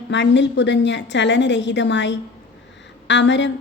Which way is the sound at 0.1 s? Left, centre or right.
Left.